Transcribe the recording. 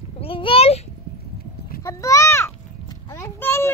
Bizim.